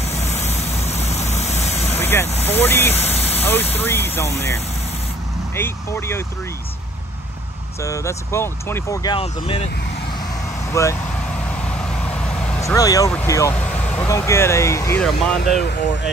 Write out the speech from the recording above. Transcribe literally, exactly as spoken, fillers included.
We got forty oh threes on there. Eight forty oh threes. So that's equivalent to twenty-four gallons a minute, but it's really overkill. We're gonna get a either a Mondo or a